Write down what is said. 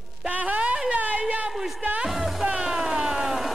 تعالى يا مصطفى.